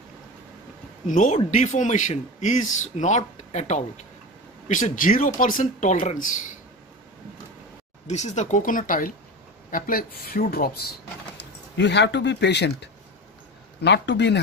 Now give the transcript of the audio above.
No deformation is not at all. It's a 0% tolerance. This is the coconut oil. Apply few drops. You have to be patient, not to be in a